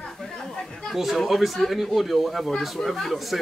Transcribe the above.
Cool, so obviously any audio or whatever, just whatever you lot say.